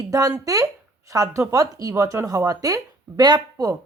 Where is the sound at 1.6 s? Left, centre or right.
Right.